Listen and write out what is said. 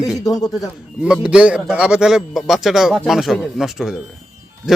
বেশি দহন করতে যাবে। আবার তাহলে বাচ্চাটা মানুষ হবে, নষ্ট হয়ে যাবে।